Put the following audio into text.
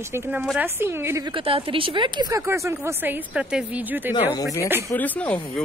Gente tem que namorar sim. Ele viu que eu tava triste, veio aqui ficar conversando com vocês pra ter vídeo, entendeu? Não, não vim aqui por isso não.